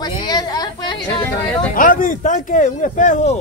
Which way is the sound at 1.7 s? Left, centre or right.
Left.